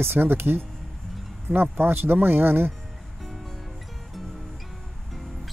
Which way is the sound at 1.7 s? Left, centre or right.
Right.